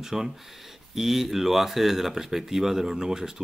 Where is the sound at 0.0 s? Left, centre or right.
Centre.